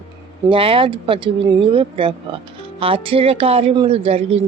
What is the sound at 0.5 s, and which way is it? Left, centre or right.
Speech, right.